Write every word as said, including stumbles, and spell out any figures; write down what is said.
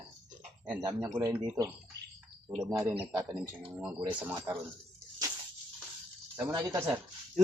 Ayan, dami niyang gulay dito. Tulad natin, nagtatanim siya ng mga gulay sa mga taron. Saan mo nakita, sir?